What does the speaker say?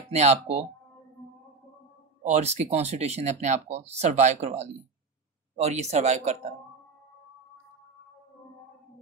अपने आप को और इसके कॉन्स्टिट्यूशन ने अपने आप को सर्वाइव करवा लिया और ये सर्वाइव करता है।